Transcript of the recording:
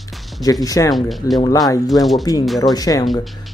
Jackie Cheung, Leon Lai, Yuen Woo-ping, Roy Cheung.